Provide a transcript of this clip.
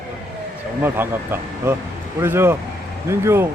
정말 반갑다. 우리 저 민규.